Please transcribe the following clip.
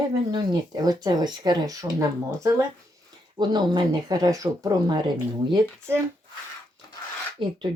Ну, ні, оце ось хорошо намазала. Воно в мене хорошо промаринується. І тоді.